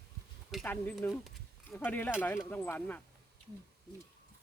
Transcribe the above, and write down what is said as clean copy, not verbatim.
น้ำตาลนิดนึงพอดีแล้วอร่อยเราต้องหวานมาก